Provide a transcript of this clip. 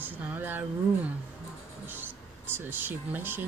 Another room. So she mentioned.